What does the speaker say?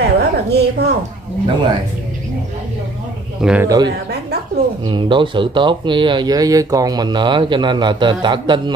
Bà đó bà nghe phải không? Đúng rồi. Đối bán đất luôn. Ừ, đối xử tốt với con mình nữa, cho nên là ta tin.